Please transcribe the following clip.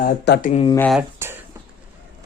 Cutting mat.